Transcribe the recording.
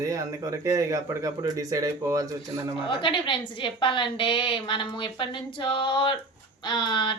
అందుకొరకే ఇక అప్పటికప్పుడు డిసైడ్ అయిపోవాల్సి వచ్చిందన్నమాట. ఒకటి ఫ్రెండ్స్ చెప్పాలంటే మనము ఎప్పటి నుంచో.